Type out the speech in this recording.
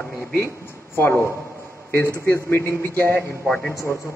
May be followed. Face to face meeting भी क्या है, important source of.